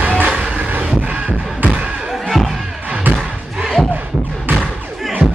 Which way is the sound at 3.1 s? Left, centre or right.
Right.